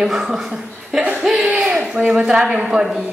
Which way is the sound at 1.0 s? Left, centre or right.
Right.